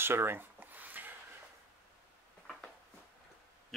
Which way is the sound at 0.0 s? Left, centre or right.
Right.